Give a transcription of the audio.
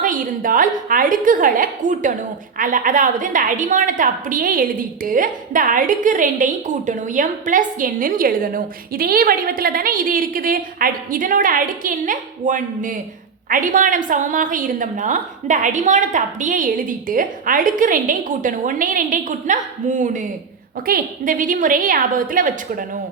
இருந்தால் அடுக்குகளை கூட்டணும். அதாவது இந்த அடிமானத்தை அப்படியே எழுதிட்டு இந்த அடுக்கு ரெண்டையும் கூட்டணும். m plus என்னன்னு எழுதணும். இதே வடிவத்தில் தானே இது இருக்குது. இதனோட அடுக்கு என்ன? 1. அடிமானம் சமமாக இருந்தோம்னா இந்த அடிமானத்தை அப்படியே எழுதிட்டு அடுக்கு ரெண்டையும் கூட்டணும். ஒன்னையும் ரெண்டையும் கூட்டினா 3. ஓகே, இந்த விதிமுறையை ஞாபகத்தில் வச்சுக்கிடணும்.